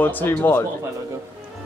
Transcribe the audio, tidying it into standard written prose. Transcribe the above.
Too much. Spotify logo.